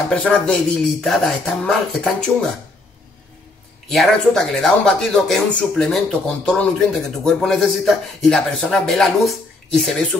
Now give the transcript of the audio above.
Personas debilitadas, están mal, están chungas. Y ahora resulta que le da un batido que es un suplemento con todos los nutrientes que tu cuerpo necesita y la persona ve la luz y se ve su